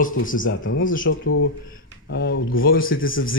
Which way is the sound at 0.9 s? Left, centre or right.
Left.